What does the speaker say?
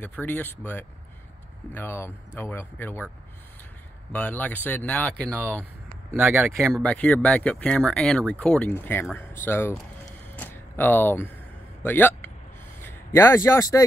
The prettiest, but oh well, it'll work. But like I said, now I can now I got a camera back here, backup camera and a recording camera. So, but yep, guys, y'all stay.